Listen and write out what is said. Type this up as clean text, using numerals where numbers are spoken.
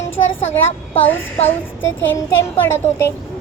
बेंचवर सगळा पाऊस पाऊसचे थेंब थेंब पडत होते.